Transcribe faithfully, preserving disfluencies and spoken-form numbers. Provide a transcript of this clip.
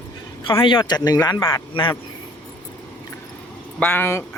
เขาให้ยอดจัด หนึ่ง ล้านบาทนะครับ บาง